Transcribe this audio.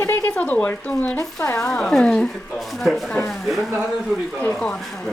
태백에서도 월동을 했어요. 네. 그러니까 맨날 하는 소리가. 될 것 같아요.